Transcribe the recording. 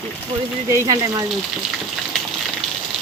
পরিস্থিতিতে এইখানটায় মাছ ধরছে।